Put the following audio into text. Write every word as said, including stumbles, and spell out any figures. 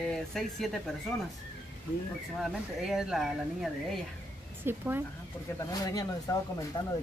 Seis, siete personas Sí. aproximadamente. Ella es la, la niña de ella. Sí, pues. Ajá, porque también la niña nos estaba comentando de